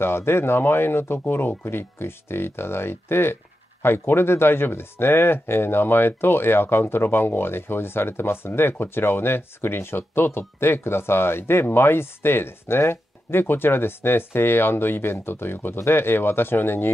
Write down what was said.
た。で、名前のところをクリックしていただいて、はい、これで大丈夫ですね。名前と、アカウントの番号がね、表示されてますんで、こちらをね、スクリーンショットを撮ってください。で、 My Stay ですね。で、こちらですね、 Stay Event ということで、私のね、ニュー